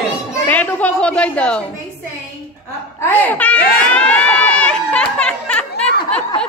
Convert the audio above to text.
Pé do vovô doidão. Vem sem. Aê!